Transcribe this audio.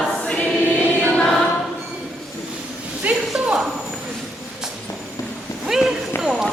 Ти хто? Ви хто?